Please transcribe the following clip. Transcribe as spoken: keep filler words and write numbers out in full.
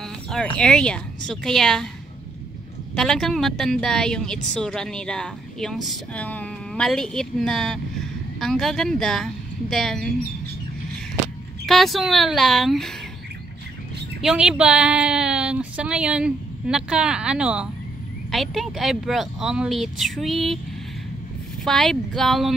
Our area. So kaya talagang matanda yung itsura nila. Yung um, maliit na ang gaganda. Then kaso nga lang, yung iba sa ngayon naka ano, I think I brought only three five gallon.